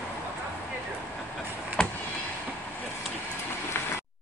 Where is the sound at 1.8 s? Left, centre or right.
Centre.